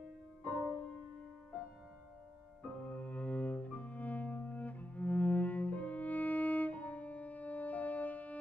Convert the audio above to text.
(no speech)